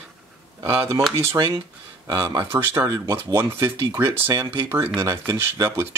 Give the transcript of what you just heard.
The Mobius ring. I first started with 150 grit sandpaper, and then I finished it up with